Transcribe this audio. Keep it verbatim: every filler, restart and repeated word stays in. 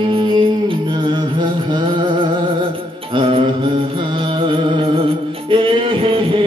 ಆಹಾ ಆಹಾ ಏ.